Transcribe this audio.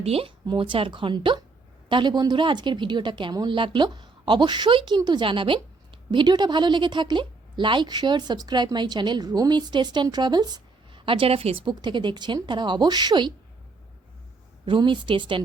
দিয়ে মোচার ঘন্ট। তাহলে বন্ধুরা, আজকের ভিডিওটা কেমন লাগলো অবশ্যই কিন্তু জানাবেন। ভিডিওটা ভালো লেগে থাকলে like, share, subscribe my channel Rumi's Taste and Travels. আর যারা ফেসবুক থেকে দেখছেন তারা অবশ্যই রুমিস টেস্ট অ্যান্ড